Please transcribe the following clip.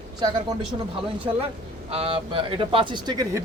চাকার কন্ডিশনও ভালো ইনশাল্লাহ। এটা 5 স্টেকের।